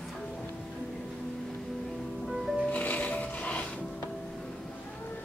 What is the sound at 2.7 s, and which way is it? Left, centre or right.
Music, left.